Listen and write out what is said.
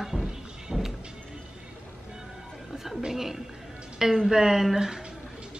What's that bringing? And then